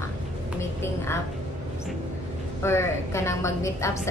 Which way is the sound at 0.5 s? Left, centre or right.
Centre.